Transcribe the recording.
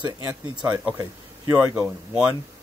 To Anthony Tyatte. Okay, here I go in 1,